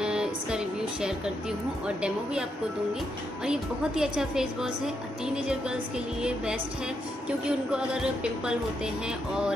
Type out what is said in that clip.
इसका review share करती हूँ और डेमो भी आपको दूंगी। और ये बहुत ही अच्छा फेस वॉश है, टीनेजर गर्ल्स के लिए बेस्ट है, क्योंकि उनको अगर पिंपल होते हैं और